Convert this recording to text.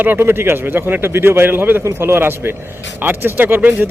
Automatic আসবে, যখন একটা ভিডিও ভাইরাল হবে তখন ফলোয়ার আসবে। আর চেষ্টা করবেন, যেহেতু